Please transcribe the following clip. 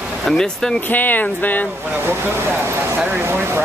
I miss them cans, man. When I woke up that Saturday morning for